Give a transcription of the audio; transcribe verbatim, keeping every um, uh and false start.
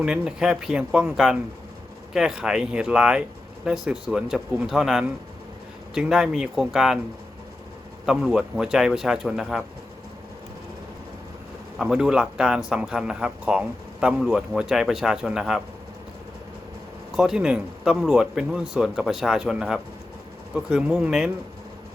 เน้นแค่เพียงป้องกัน แก้ไขเหตุร้าย และสืบสวนจับกุมเท่านั้น จึงได้มีโครงการตำรวจหัวใจประชาชนนะครับเอามาดูหลักการสำคัญนะครับของตำรวจหัวใจประชาชนนะครับ ข้อที่ หนึ่งตำรวจเป็นหุ้นส่วนกับประชาชนนะครับ ก็คือมุ่งเน้น